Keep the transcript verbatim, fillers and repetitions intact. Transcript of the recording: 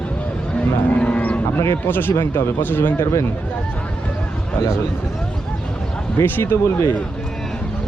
না, আপনাকে পঁচাশি ভাঙতে হবে। পঁচাশি ভাঙতে পারবেন? তাহলে আর হবে না। বেশি তো বলবে।